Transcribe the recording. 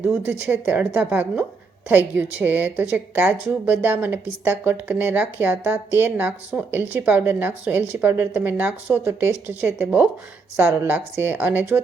દૂધ છે તે અડધા ભાગનું થઈ ગયું છે. તો જે કાજુ, બદામ અને પિસ્તા કટ કરીને રાખ્યા હતા તે નાખશું, એલચી પાવડર નાખશું. એલચી પાવડર તમે નાખશો તો ટેસ્ટ છે તે બહુ સારો લાગશે. અને જો